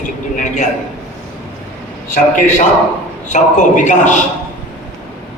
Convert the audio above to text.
நினைக்காது. சப்கே சாத் சப்கோ விகாஸ்.